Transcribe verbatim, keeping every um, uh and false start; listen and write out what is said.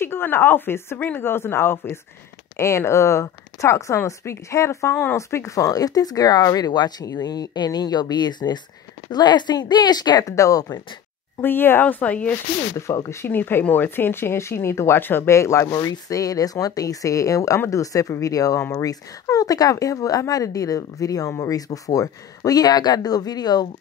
She go in the office. Serena goes in the office and uh talks on the speaker. Had a phone on speakerphone. If this girl already watching you and, and in your business, the last thing, then she got the door open. But yeah, I was like, yeah, she needs to focus. She needs to pay more attention. She needs to watch her back, like Maurice said. That's one thing he said. And I'm gonna do a separate video on Maurice. I don't think I've ever, I might have did a video on Maurice before. But yeah, I gotta do a video.